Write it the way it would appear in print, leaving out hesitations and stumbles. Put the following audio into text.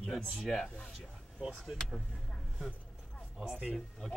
The Jeff. Austin. Austin. Okay.